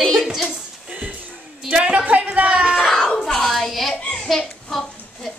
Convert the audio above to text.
You just Don't knock over that. Buy it, pip, pop, pip.